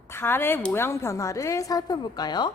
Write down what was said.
달의 모양 변화를 살펴볼까요?